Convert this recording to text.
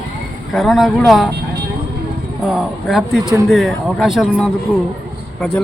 Corona కూడా వ్యాప్తి చెందే అవకాశాలు ఉన్నందుకు ప్రజల.